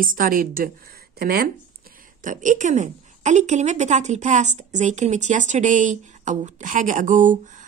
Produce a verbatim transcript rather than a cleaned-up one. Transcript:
Studied، تمام. طيب، إيه كمان؟ قال لي الكلمات بتاعت ال past زي كلمة yesterday أو حاجة ago.